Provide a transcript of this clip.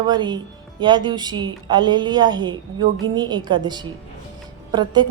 या दिवशी आलेली आहे योगिनी एकादशी. प्रत्येक.